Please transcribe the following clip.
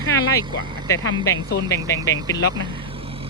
5 ไร่กว่า แต่ทำแบ่งโซนแบ่งแบ่งแบ่งเป็นล็อกนะคะ